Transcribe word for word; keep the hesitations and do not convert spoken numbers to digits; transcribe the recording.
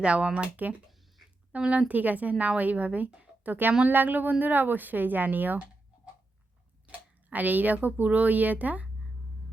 দাও আমাকে। তো বললাম ঠিক আছে, নাও এইভাবেই। তো কেমন লাগলো বন্ধুরা অবশ্যই জানিও। আর এই দেখো পুরো ইয়েটা।